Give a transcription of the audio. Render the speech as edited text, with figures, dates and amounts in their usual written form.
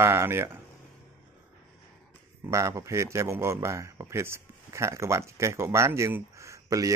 បាទនេះបាទប្រភេទចេះបងប្អូនបាទប្រភេទខាក់ក្បាត់ចកេះក៏បានយើងពលា។